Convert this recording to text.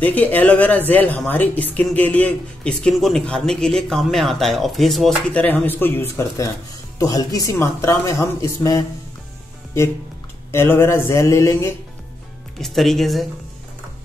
देखिए, aloe vera gel हमारी skin के लिए, स्किन को निखारने के लिए काम में आता है और फेस वॉश की तरह हम इसको यूज करते हैं। तो हल्की सी मात्रा में हम इसमें एक aloe vera gel ले लेंगे इस तरीके से।